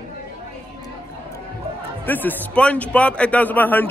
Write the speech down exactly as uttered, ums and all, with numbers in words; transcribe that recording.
This is SpongeBob eight thousand one hundred.